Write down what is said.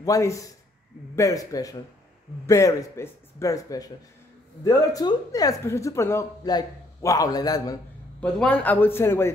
One is very special, very special, very special. The other two, they are special too, but not like wow, like that one. But one, I will tell you what it.